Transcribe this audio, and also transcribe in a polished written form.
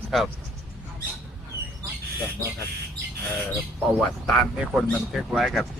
ครับ ครับ ประวัติตามที่คนบันทึกไว้กับ